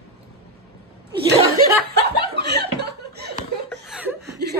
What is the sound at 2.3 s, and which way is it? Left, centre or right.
Chuckle, right.